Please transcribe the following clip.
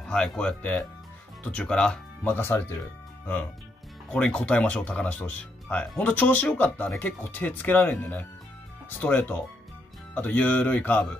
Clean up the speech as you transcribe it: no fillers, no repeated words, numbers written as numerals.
はい、こうやって途中から任されてる。うん。これに応えましょう、高梨投手。はい。ほんと調子良かったらね、結構手つけられるんでね。ストレート。あと、緩いカーブ。